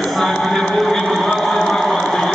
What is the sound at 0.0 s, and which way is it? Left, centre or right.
Speech, centre.